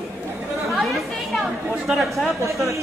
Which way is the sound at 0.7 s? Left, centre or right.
Centre.